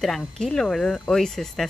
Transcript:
Tranquilo, ¿verdad? Hoy se está